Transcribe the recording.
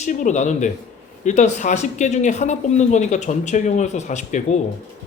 70으로 나눈대. 일단 40개 중에 하나 뽑는 거니까 전체 경우의 수 40개고.